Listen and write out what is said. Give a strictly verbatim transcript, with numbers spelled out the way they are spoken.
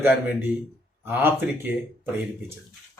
വേണ്ടി ആഫ്രിക്കയെ പ്രേരിപ്പിച്ചത്.